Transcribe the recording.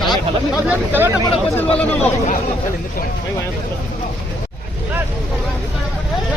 ನಾವೇನು ಗಲಾಟೆ ಮಾಡಕ್ ಬಂದಿಲ್ವಲ್ಲ ನಾವು.